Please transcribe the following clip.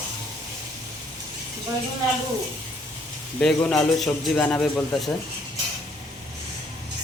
বেগুন আলু। বেগুন আলু সবজি বানাবে বলতেছে।